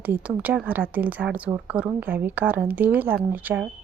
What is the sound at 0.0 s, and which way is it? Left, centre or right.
A woman's voice, centre.